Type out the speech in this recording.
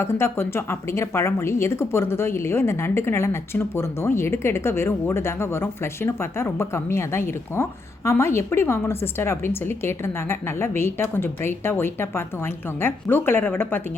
தகுந்தா கொஞ்சம் அப்படிங்கிற பழமொழி எதுக்கு பொருந்ததோ இல்லையோ, இந்த நண்டுக்கு நல்லா நச்சுன்னு பொருந்தும். எடுக்க எடுக்க வெறும் ஓடு தாங்க வரும். ஃப்ளஷ்ஷுன்னு பார்த்தா ரொம்ப கம்மியாக தான் இருக்கும். ஆமாம், எப்படி வாங்கணும் சிஸ்டர் அப்படின்னு சொல்லி கேட்டிருந்தாங்க. நல்லா வெயிட்டாக கொஞ்சம் பிரைட்டாக ஒயிட்டாக பார்த்து வாங்கிக்கோங்க. ப்ளூ கலரை விட பார்த்தீங்கன்னா.